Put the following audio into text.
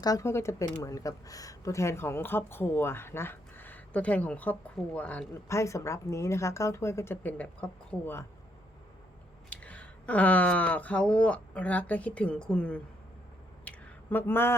เก้าถ้วยก็จะเป็นเหมือนกับตัวแทนของครอบครัวนะ ตัวแทนของครอบครัวไพ่สำรับนี้นะคะเก้าถ้วยก็จะเป็นแบบครอบครัว เขารักและคิดถึงคุณ มากๆ